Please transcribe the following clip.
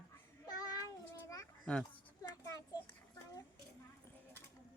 ఆ.